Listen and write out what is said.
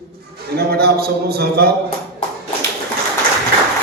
એના માટે આપ સૌનો સહકાર.